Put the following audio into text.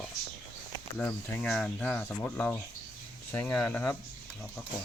เริ่มใช้งานถ้าสมมติเรา ใช้งานนะครับ เราก็กด